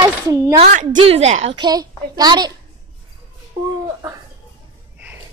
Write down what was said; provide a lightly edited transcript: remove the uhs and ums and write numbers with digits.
To not do that, okay? Got it?